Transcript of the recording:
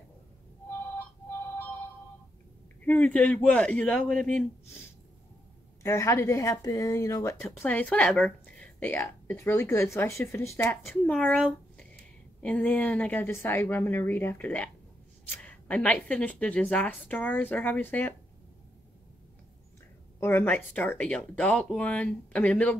Who did what, you know what I mean? Or how did it happen, you know, what took place, whatever. But yeah, it's really good, so I should finish that tomorrow. And then I gotta decide what I'm gonna read after that. I might finish the Disasters, or however you say it. Or I might start a young adult one. I mean, a middle